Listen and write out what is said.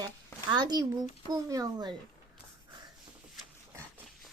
아기 목구멍을.